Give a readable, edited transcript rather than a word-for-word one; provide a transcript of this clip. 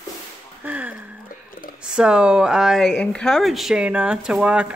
So I encouraged Shayna to walk